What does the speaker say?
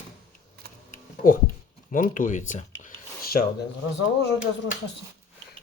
О, монтується. Ще один зараз заложу для зручності.